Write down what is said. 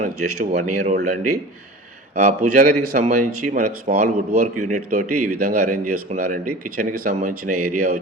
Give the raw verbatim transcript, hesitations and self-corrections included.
మనకు just one year old అండి. ఆ పూజా గదికి సంబంధించి మనకు small wood work unit తోటి ఈ విధంగా అరేంజ్ చేసుకున్నారండి. కిచెన్కి సంబంధించిన ఏరియా.